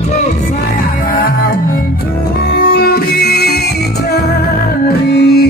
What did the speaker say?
Saya.